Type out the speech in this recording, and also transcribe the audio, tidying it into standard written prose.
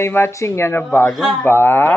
May matching yan na bagong bag.